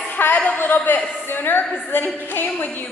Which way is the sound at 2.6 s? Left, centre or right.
Left.